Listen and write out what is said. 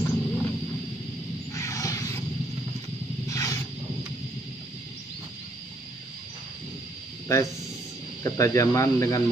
Tes ketajaman dengan